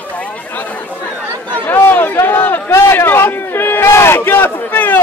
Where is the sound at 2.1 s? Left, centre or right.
Left.